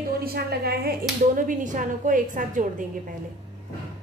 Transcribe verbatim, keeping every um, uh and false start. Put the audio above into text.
दो निशान लगाए हैं, इन दोनों भी निशानों को एक साथ जोड़ देंगे पहले।